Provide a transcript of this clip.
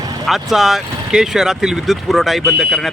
आजचा केज शहरातील विद्युत पुरवठाही बंद करण्यात.